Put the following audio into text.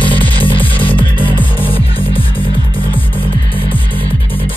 (no speech)